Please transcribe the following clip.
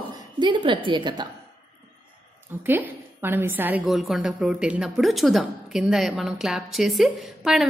దీని ప్రత్యేకత. ఓకే, మనం ఈసారి గోల్కొండ ఫోర్ట్ వెళ్ళినప్పుడు చూద్దాం. కింద మనం క్లాప్ చేసి పైన.